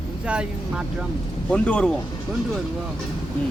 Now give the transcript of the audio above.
விவசாயம் மாற்றம் கொண்டு வருவோம். கொண்டு வருவோம்.